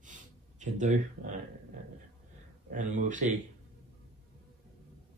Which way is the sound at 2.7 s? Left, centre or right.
Right.